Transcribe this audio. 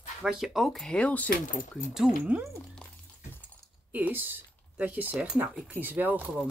Wat je ook heel simpel kunt doen, is dat je zegt, nou, ik kies wel gewoon